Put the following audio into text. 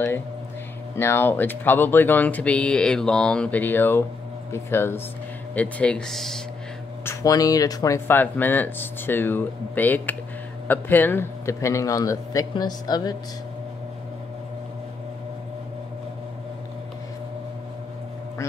Now, it's probably going to be a long video because it takes 20 to 25 minutes to bake a pin, depending on the thickness of it.